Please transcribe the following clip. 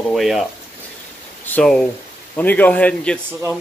The way up. So let me go ahead and get some.